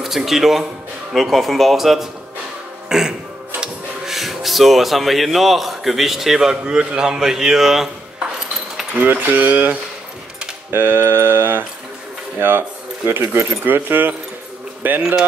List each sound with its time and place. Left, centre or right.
0.0 s speech: centre
2.9 s music: centre
3.6 s speech: centre
9.0 s speech: right
10.7 s a sound: right
12.4 s speech: right
13.7 s a sound: right
14.8 s speech: right